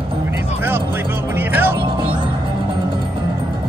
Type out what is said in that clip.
We need some help, Lebo. We need help.